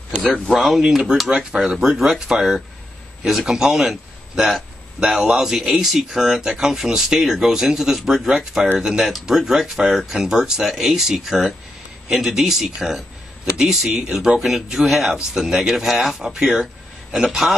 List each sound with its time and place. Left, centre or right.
0.5 s speech: centre